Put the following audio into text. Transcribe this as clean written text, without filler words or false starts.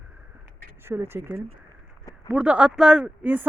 Şöyle çekelim. Burada atlar insan.